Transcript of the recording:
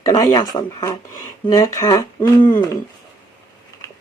ก็ได้อยากสัมผัสนะคะ